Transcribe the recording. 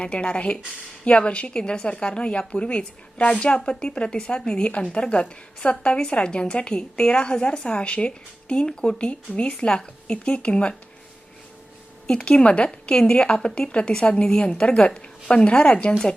येणार आहे. यावर्षी केंद्र सरकारनं यापूर्वीच राज्य आपत्ती प्रतिसाद निधी अंतर्गत 27 राज्यांसाठी 13,603 कोटी 20 लाख इतकी मदत, केंद्रीय आपत्ती प्रतिसाद निधी अंतर्गत 15 राज्यांसाठी.